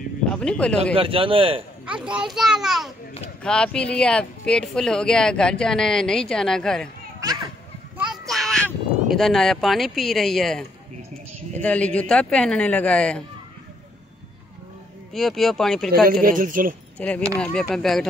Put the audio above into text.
अब नहीं खोलोगे? घर जाना है। अब घर जाना है। खा पी लिया, पेट फुल हो गया, घर जाना है, नहीं जाना घर। इधर नाया पानी पी रही है, इधर अली जूता पहनने लगा है। पियो पियो पानी, फिर घर चले। चलो चले। अभी मैं अभी अपना बैग।